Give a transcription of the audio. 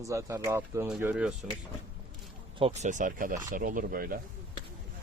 Zaten rahatlığını görüyorsunuz. Tok ses arkadaşlar, olur böyle.